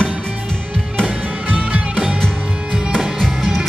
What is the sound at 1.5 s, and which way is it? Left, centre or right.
Music, right.